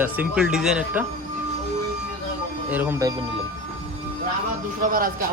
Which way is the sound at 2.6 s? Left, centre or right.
Centre.